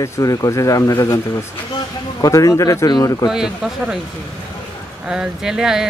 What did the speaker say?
চুরি করছে যে আপনারা জানতে পারছেন? কতদিন ধরে চুরি মুরি করতো? কয়েক বছর হয়েছে। আর জেলে।